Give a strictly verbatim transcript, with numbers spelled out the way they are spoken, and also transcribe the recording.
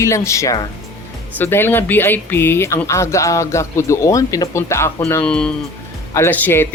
Lang siya. So dahil nga V I P, ang aga-aga ko doon, pinapunta ako ng alas siyete.